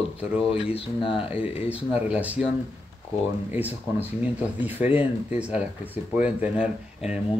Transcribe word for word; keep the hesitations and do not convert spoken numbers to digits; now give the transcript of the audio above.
Otro y es una, es una relación con esos conocimientos diferentes a las que se pueden tener en el mundo.